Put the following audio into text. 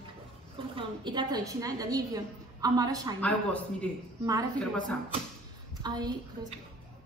Como que é o nome? Hidratante, né? Da Nivea. Amara Shine. Ah, eu gosto, me dê. Maravilhoso. Quero passar. Aí, cadê o espelho?